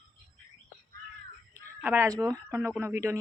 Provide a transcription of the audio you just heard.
আবার আসবো অন্য কোনো ভিডিও নিয়ে।